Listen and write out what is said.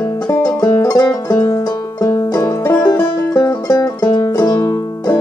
(no speech)